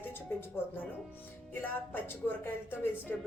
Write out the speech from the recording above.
అయితే చూపించబోతున్నాను. ఇలా పచ్చి కూరగాయలతో వెజిటేబుల్.